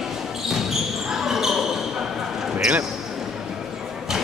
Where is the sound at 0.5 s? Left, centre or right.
Centre.